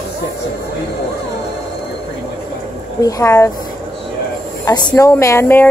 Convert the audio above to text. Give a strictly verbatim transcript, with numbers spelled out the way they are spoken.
We have a snowman, Mary.